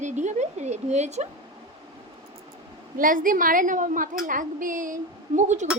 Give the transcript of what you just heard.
Ready হবে, ready হয়েছো? Glass দিয়ে মারে না বাবা, মাথায় লাগবে। মুখ উঁচু করে।